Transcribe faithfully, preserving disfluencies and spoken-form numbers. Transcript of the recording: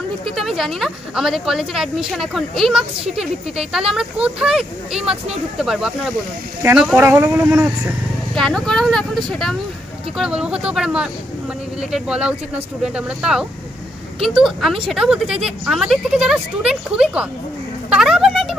ভিত্তিতে আমি জানি না। আমাদের কলেজের অ্যাডমিশন এখন এই মার্কশিটের ভিত্তিতেই, তাহলে আমরা কোথায় এই মার্কস নিয়ে ঢুকতে পারবো আপনারা বলুন? কেন করা হলো বলে মনে হচ্ছে? কেন করা হলো এখন তো সেটা আমি কি করে বলবো, হতেও পারে মানে রিলেটেড বলা উচিত না, স্টুডেন্ট আমরা তাও, কিন্তু আমি সেটাও বলতে চাই যে আমাদের থেকে যারা স্টুডেন্ট খুবই কম তারা আবার নাইনটি।